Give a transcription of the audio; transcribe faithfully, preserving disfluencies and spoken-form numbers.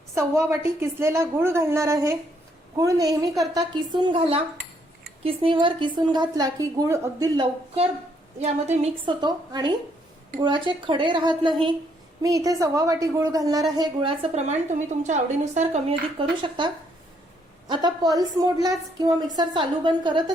सव्वा वाटी किसलेला गूळ घालणार आहे. गूळ नेहमी करता किसून घाला. किसणीवर किसून घातला की गूळ अगदी लवकर यामध्ये मिक्स होतो आणि गुळाचे खडे राहत नाही. मी इथे सव्वा वाटी गूळ घालणार आहे. गुळाचं प्रमाण तुम्ही तुमच्या आवडीनुसार कमी अधिक करू शकता. आता पल्स मोडलाच किंवा मिक्सर चालू बंद करत.